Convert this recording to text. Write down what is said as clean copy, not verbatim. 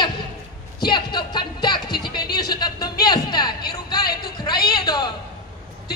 Тех, кто ВКонтакте тебе лижет одно место и ругает Украину. Ты